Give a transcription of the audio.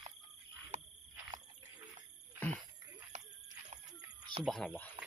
Subhanallah.